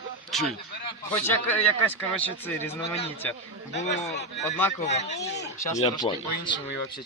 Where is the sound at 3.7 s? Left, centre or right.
Left.